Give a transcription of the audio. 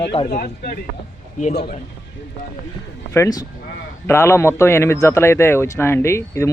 Friends, డ్రాలో మొత్తం 8 జతలు అయితే వచ్చినాయండి. ఇది.